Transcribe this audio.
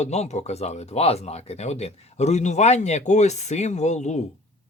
Одному показали, два знаки, не один. Руйнування якогось символу.